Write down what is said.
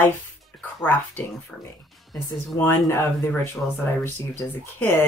Life crafting for me. This is one of the rituals that I received as a kid.